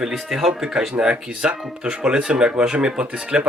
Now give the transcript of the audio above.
Byli z tyj chałpy kajś na jakiś zakup, tōż polecōm, jak łażymy po tych sklepach,